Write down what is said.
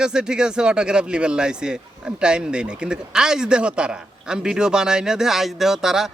আছে ঠিক আছে, অটোগ্রাফ লিবেল লাইছে, আমি টাইম দেই না, কিন্তু আজ দেহ তারা, আমি ভিডিও বানাই না দেহ, আজ দেহ তারা।